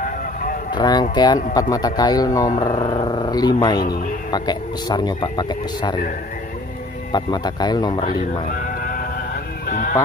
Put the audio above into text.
Rangkaian 4 mata kail nomor 5 ini, pakai besar, nyoba pakai besar ini. 4 mata kail nomor 5. Umpan.